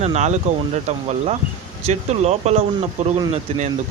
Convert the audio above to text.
నాలుక ఉండటం వల్ల చెట్టు లోపల ఉన్న పురుగులను తినేందుకు.